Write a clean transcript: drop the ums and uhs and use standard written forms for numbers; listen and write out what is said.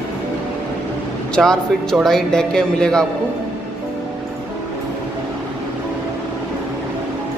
4 feet चौड़ाई deck है मिलेगा आपको।